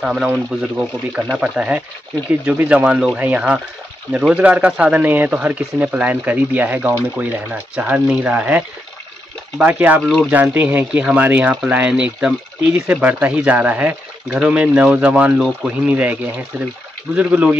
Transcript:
सामना उन बुज़ुर्गों को भी करना पड़ता है, क्योंकि जो भी जवान लोग हैं यहाँ रोज़गार का साधन नहीं है तो हर किसी ने पलायन कर ही दिया है, गांव में कोई रहना चाह नहीं रहा है। बाकी आप लोग जानते हैं कि हमारे यहाँ पलायन एकदम तेज़ी से बढ़ता ही जा रहा है। घरों में नौजवान लोग कोई नहीं रह गए हैं, सिर्फ बुज़ुर्ग लोग।